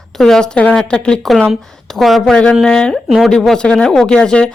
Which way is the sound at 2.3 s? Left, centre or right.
Centre.